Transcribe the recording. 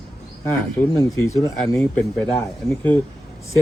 501 40อันนี้เป็นไปได้ อันนี้คือ